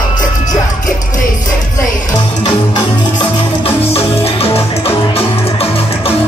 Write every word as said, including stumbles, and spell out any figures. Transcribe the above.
Drop, kick, play, play.